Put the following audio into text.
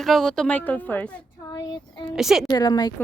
Go to Michael first. Tired and I sit sila Michael.